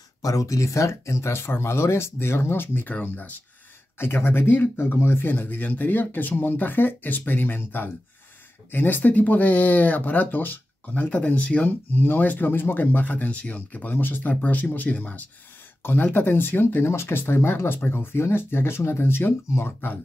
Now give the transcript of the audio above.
para utilizar en transformadores de hornos microondas. Hay que repetir, tal como decía en el vídeo anterior, que es un montaje experimental. En este tipo de aparatos, con alta tensión, no es lo mismo que en baja tensión, que podemos estar próximos y demás. Con alta tensión tenemos que extremar las precauciones, ya que es una tensión mortal.